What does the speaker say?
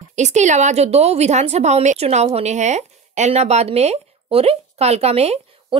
इसके अलावा जो 2 विधानसभाओं में चुनाव होने हैं, एलनाबाद में और कालका में,